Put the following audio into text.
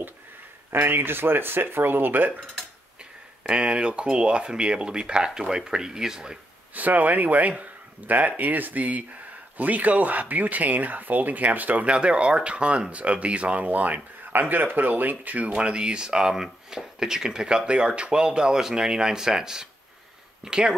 And you can just let it sit for a little bit, and it'll cool off and be able to be packed away pretty easily. So anyway, that is the Leeco Butane folding camp stove. Now there are tons of these online. I'm going to put a link to one of these that you can pick up. They are $12.99. You can't